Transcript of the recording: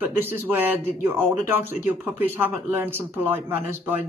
But this is where your older dogs, if your puppies haven't learned some polite manners by